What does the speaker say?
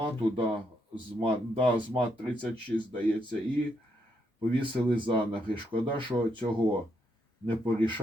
Да, з МАТ 36, здається, і повісили за ноги. Шкода, що цього не порішали.